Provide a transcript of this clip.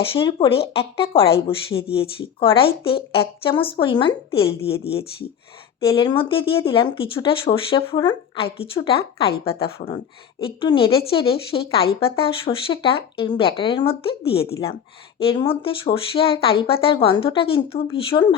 গ্যাসের উপরে একটা কড়াই বসিয়ে দিয়েছি। কড়াইতে 1 চামচ পরিমাণ তেল দিয়ে দিয়েছি। তেলের মধ্যে দিয়ে দিলাম কিছুটা সর্ষে ফোড়ন আর কিছুটা কারি পাতা ফোড়ন। একটু নেড়ে চেড়ে সেই কারি পাতা আর সর্ষেটা এই ব্যাটারের মধ্যে দিয়ে দিলাম। এর মধ্যে সর্ষে আর কারি পাতার গন্ধটা কিন্তু ভীষণ।